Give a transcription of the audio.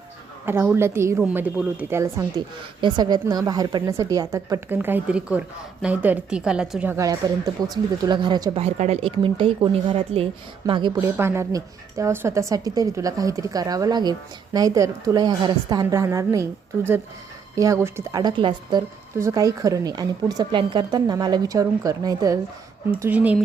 राहुलला ती रूममध्ये बोलवते. त्याला सांगते, या सगळ्यातनं बाहेर पडण्यासाठी आता पटकन काहीतरी कर, नाहीतर ती कला तुझ्या गळ्यापर्यंत पोचली तर तुला घराच्या बाहेर काढायला एक मिनटंही कोणी घरातले मागे पुढे पाहणार नाही. तेव्हा स्वतःसाठी तरी तुला काहीतरी करावं लागेल, नाहीतर तुला ह्या घरात स्थान राहणार नाही. तू जर ह्या गोष्टीत अडकलास तर तुझं काही खरं नाही. आणि पुढचा प्लॅन करताना मला विचारून कर, नाहीतर तुझी नेहमी.